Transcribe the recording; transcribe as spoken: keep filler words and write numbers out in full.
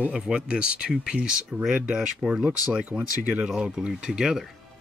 Of what this two-piece red dashboard looks like once you get it all glued together.